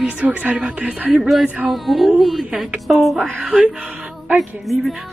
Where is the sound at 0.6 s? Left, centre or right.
Right.